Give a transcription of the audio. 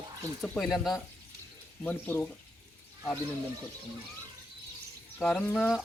तुमचं पहिल्यांदा मनपूर्वक अभिनंदन करतो मी, कारण.